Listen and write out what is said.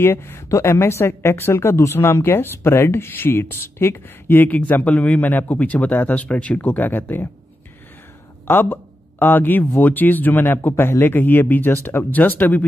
है। तो MS Excel का दूसरा नाम क्या है? स्प्रेडशीट्स, ठीक। ये एक एग्जांपल में भी मैंने आपको पीछे बताया था स्प्रेडशीट को क्या कहते हैं। अब आ गई वो चीज जो मैंने आपको पहले कही अभी जस्ट अभी।